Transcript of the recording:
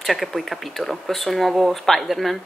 Cioè che poi capitolo, questo nuovo Spider-Man.